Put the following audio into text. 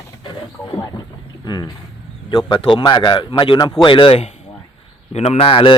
จบประถมมาก็มาอยู่น้ำพ้วยเลย อยู่น้ำหน้าเลย